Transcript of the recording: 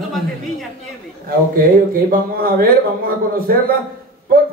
Más de niña tiene. Ah, ok, vamos a ver, vamos a conocerla. Por